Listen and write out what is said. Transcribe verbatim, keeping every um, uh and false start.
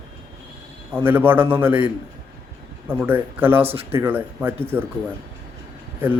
ആ നിലപാടെന്ന നിലയിൽ നമ്മുടെ കലാസൃഷ്ടികളെ മാറ്റിത്തീർക്കുവാൻ. എല്ലാ.